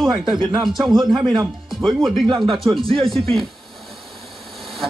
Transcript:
Lưu hành tại Việt Nam trong hơn 20 năm với nguồn đinh lăng đạt chuẩn GACP.